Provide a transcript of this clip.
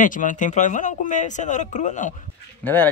Gente, mas não tem problema não comer cenoura crua, não. Galera,